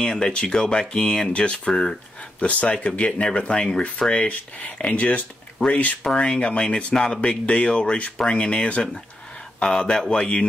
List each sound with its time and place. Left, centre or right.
0.0 s speech: left
2.4 s speech: left
4.1 s speech: left
6.0 s speech: left
9.7 s speech: centre